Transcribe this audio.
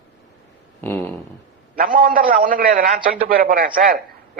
நம்ம வந்துடலாம், ஒண்ணும் கிடையாது. நான் சொல்லிட்டு போயிட போறேன் சார்.